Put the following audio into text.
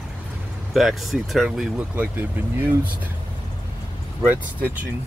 Back seats hardly look like they've been used. Red stitching.